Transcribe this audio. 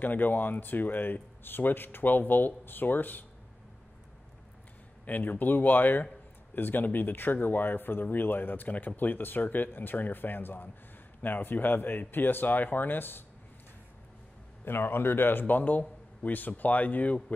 Going to go on to a switch 12 volt source, and your blue wire is going to be the trigger wire for the relay that's going to complete the circuit and turn your fans on. Now, if you have a PSI harness, in our underdash bundle, we supply you